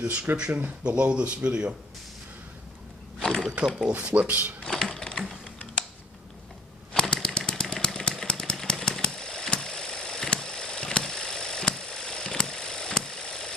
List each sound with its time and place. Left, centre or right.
0.6 s speech: right
3.3 s a sound: centre
3.6 s speech: centre
3.9 s speech: right
4.6 s typing: centre
6.9 s typewriter: centre
7.6 s a sound: centre
8.5 s engine: centre